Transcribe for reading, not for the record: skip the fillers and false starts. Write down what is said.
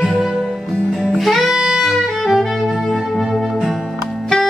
(no speech)